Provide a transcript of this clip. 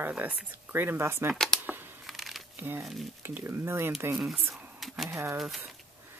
This. It's a great investment, and you can do a million things. I have